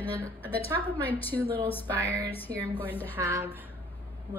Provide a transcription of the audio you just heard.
And then at the top of my two little spires here, I'm going to have